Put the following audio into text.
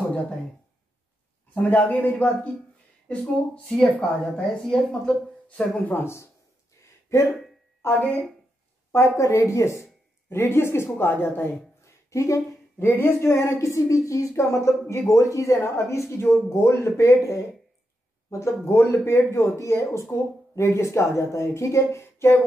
हो जाता है। समझ आ गई मेरी बात की? इसको CF कहा जाता है, CF मतलब सर्कमफ्रेंस। फिर आगे पाइप का रेडियस, रेडियस किसको कहा जाता है, ठीक है। रेडियस जो है ना किसी भी चीज़ का, मतलब ये गोल चीज़ है ना, अभी इसकी जो गोल लपेट है, मतलब गोल लपेट जो होती है उसको रेडियस कहा जाता है, ठीक है। चाहे वो